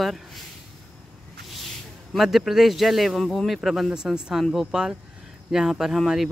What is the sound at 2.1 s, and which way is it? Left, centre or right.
Speech, centre.